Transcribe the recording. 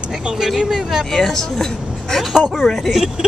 Can you move up a little? Already.